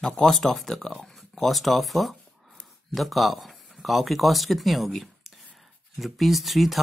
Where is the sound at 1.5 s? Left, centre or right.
Centre.